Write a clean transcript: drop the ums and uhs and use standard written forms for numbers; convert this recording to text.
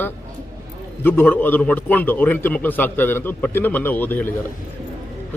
ದುಡ್ಡು ಅದನ್ನು ಹೊಡ್ಕೊಂಡು ಅವ್ರ ಹೆಂಡತಿ ಮಕ್ಕಳನ್ನ ಸಾಕ್ತಾ ಇದ್ದಾರೆ ಅಂತ ಒಂದು ಪಟ್ಟಿನ ಮೊನ್ನೆ ಓದಿ ಹೇಳಿದ್ದಾರೆ.